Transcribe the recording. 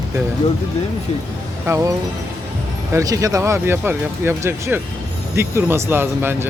Gördün değil mi şey? Ha, o erkek adam abi yapar. Yapacak bir şey yok. Dik durması lazım bence.